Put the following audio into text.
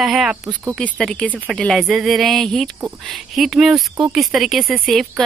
है, आप उसको किस तरीके से फर्टिलाइजर दे रहे हैं, हीट में उसको किस तरीके से सेव कर।